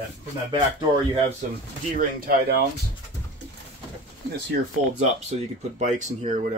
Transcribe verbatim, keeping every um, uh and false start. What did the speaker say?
From that back door you have some D-ring tie downs. This here folds up so you can put bikes in here or whatever.